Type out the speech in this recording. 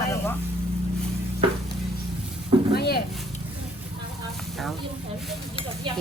มาเย่ เอา